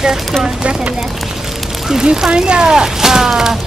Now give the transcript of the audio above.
Did you find a?